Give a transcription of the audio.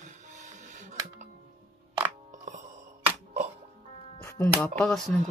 뭔가 아빠가 쓰는 거.